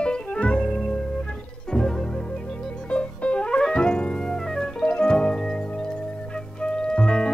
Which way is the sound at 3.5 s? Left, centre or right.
Centre.